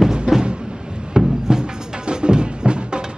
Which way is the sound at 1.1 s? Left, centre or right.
Right.